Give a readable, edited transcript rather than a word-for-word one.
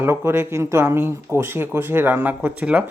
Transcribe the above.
ভালো করে কিন্তু আমি কষিয়ে কষিয়ে রান্না করছিলাম।